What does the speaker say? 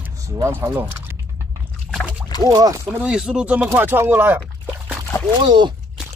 死亡长龙。哇，什么东西速度这么快窜过来啊？哦呦！